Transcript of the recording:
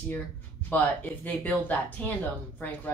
Year. But if they build that tandem, Frank